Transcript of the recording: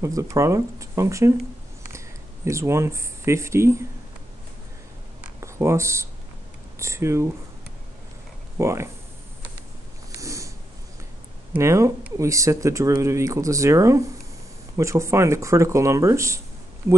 Of the product function is 150 plus 2y. Now we set the derivative equal to 0, which will find the critical numbers.